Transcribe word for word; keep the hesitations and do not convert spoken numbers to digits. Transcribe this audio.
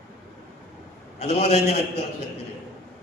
അതുപോലെ തന്നെ അടുത്ത വർഷത്തിൽ.